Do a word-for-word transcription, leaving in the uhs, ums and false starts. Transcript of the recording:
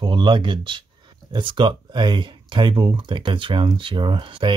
For luggage. It's got a cable that goes around your bag.